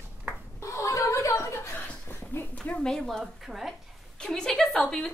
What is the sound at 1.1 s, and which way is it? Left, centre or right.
Chuckle, left.